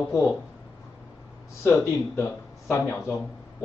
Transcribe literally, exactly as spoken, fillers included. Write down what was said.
过设定的三秒钟。